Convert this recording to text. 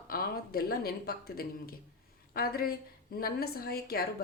ಅದೆಲ್ಲ ನೆನಪಾಗ್ತಿದೆ ನಿಮಗೆ. ಆದರೆ ನನ್ನ ಸಹಾಯಕ್ಕೆ ಯಾರೂ.